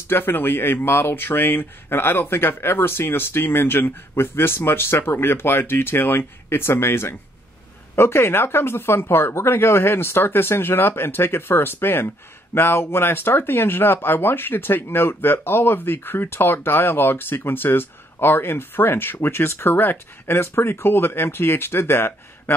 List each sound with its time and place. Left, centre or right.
0.1 s speech: left